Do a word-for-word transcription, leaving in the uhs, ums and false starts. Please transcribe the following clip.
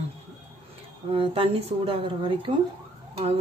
தண்ணி சூடாகிற வரைக்கும் ஆகும்.